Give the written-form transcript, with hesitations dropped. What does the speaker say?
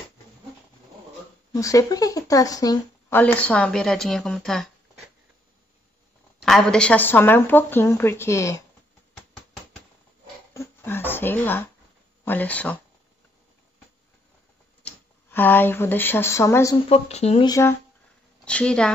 Não sei por que que tá assim. Olha só a beiradinha como tá. Ah, eu vou deixar só mais um pouquinho, porque... Ah, sei lá. Olha só. Ai, vou deixar só mais um pouquinho e já tirar.